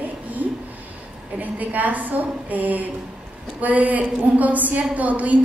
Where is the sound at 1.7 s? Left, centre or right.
Right.